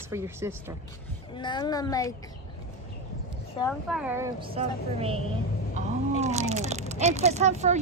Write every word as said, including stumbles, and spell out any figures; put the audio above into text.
For your sister. No, I'm gonna make some for her, some for me. Oh. And put some for